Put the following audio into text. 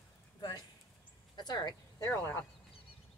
But that's all right. They're allowed.